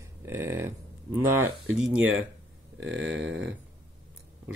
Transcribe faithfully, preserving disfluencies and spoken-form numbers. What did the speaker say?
Na linię.